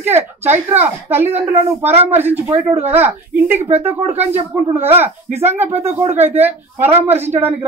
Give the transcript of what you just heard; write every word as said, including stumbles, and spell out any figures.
చైత్ర తల్లిదండ్రులను పరామర్శించి పోయేటోడు కదా, ఇంటికి పెద్ద కొడుకు అని చెప్పుకుంటుండు కదా. నిజంగా పెద్ద కొడుకు అయితే పరామర్శించడానికి.